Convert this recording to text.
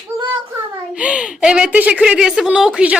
Bunu okumayın. Evet, teşekkür hediyesi bunu okuyacak.